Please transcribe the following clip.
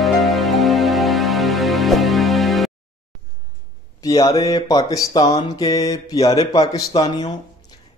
प्यारे पाकिस्तान के प्यारे पाकिस्तानियों,